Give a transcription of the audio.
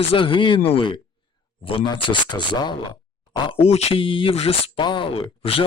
загинули. Вона це сказала, а очі її вже спали, вже.